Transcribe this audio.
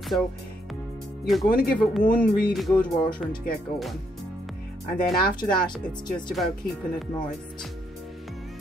So you're going to give it one really good watering to get going. And then after that, it's just about keeping it moist.